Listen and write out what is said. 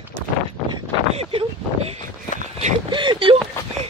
يلا.